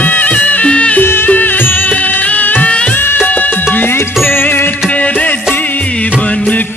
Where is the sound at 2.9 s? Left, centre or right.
Left.